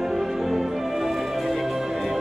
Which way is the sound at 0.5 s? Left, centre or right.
Centre.